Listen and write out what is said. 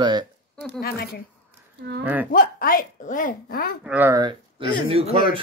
Not my turn. All right. What? Huh? All right. There's a new card.